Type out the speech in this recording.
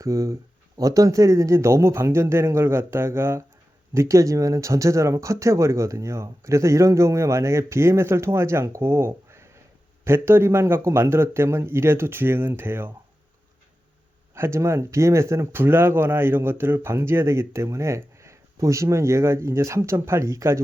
어떤 셀이든지 너무 방전되는 걸 갖다가 느껴지면은 전체 전압을 커트해 버리거든요. 그래서 이런 경우에 만약에 BMS를 통하지 않고 배터리만 갖고 만들었다면 이래도 주행은 돼요. 하지만 BMS는 불나거나 이런 것들을 방지해야 되기 때문에 보시면 얘가 이제 3.82까지.